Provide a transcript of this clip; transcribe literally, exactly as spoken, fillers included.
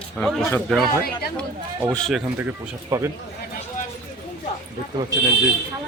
প্রসাদ দেওয়া হয়। অবশ্যই এখান থেকে প্রসাদ পাবেন। দেখতে পাচ্ছেন এই যে।